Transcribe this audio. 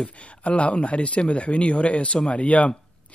Allaha u naxariistay, madaxweynihii hore ee Soomaaliya.